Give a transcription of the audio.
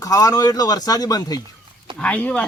ખાવાનું હોય એટલે વરસાદી બંધ થઈ ગયો. હા, એ વાત.